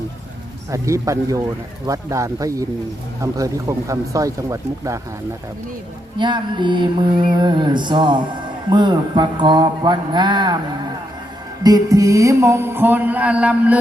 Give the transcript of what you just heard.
อธิปัญโยนะวัดดานพระอินทร์อำเภอนิคมคำสร้อยจังหวัดมุกดาหารนะครับ ย่ามดีมือสอบมือประกอบวันงาม ดิถีมงคลอลัมเล